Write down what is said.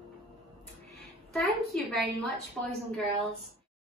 Thank you very much, boys and girls.